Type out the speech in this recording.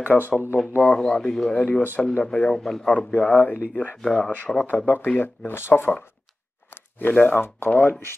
صلى الله عليه وآله وسلم يوم الأربعاء ل11 بقيت من صفر، إلى أن قال.